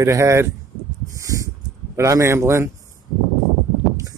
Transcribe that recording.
Ahead, but I'm ambling.